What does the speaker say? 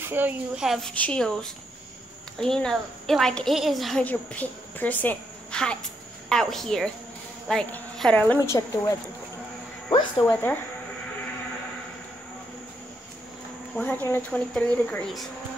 Feel you have chills. You know, like it is 100% hot out here. Like, hold on, let me check the weather. What's the weather? 123 degrees.